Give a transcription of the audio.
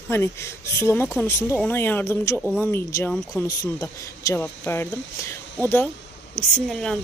Hani sulama konusunda ona yardımcı olamayacağım konusunda cevap verdim. O da sinirlendi.